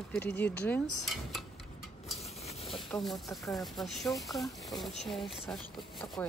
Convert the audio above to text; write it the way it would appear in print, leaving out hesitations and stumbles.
Впереди джинс. Потом вот такая плащевка. Получается, что-то такое.